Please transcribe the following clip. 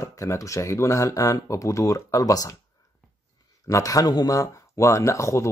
كما تشاهدونها الآن وبذور البصل. نطحنهما ونأخذ.